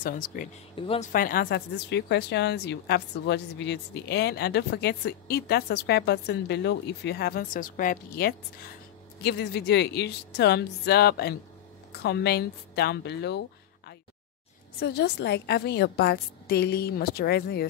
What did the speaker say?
Sunscreen? If you want to find answer to these three questions, you have to watch this video to the end, and don't forget to hit that subscribe button below if you haven't subscribed yet. Give this video a huge thumbs up and comment down below. So just like having your bath daily, moisturizing your